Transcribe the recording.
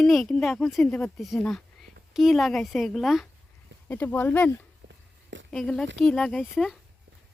কিন্তু এখন চিনতে পারতেছি না কি লাগাইছে এগুলা, এটা বলবেন এগুলা কি লাগাইছে?